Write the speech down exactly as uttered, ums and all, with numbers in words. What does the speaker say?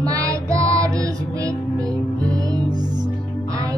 My God is with me, this I.